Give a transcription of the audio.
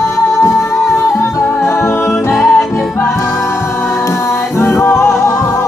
Magnify the Lord.